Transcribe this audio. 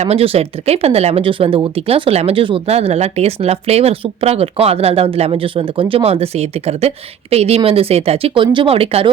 Lemon juice எடுத்திருக்கேன். இப்போ அந்த லெமன் ஜூஸ் வந்து ஊற்றிக்கலாம். So lemon juice ஊற்றினா அது நல்லா டேஸ்ட், நல்லா ஃப்ளேவர் சூப்பராக இருக்கும். அதனால தான் வந்து லெமன் ஜூஸ் வந்து கொஞ்சமாக வந்து சேர்த்துக்கிறது. இப்போ இதையுமே வந்து சேர்த்தாச்சு. கொஞ்சமாக அப்படியே.